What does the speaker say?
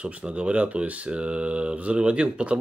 Собственно говоря, то есть взрыв один, потому